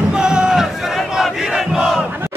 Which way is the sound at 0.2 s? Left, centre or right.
Centre.